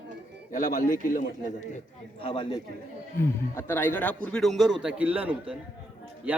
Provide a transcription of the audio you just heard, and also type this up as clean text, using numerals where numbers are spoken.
याला बाल्य किल्ला म्हटलं जातं. हा बाल्य किल्ला. आता रायगड हा पूर्वी डोंगर होता, किल्ला नव्हता ना. या.